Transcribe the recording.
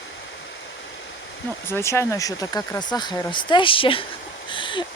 Ну, звичайно, що така краса хай росте ще.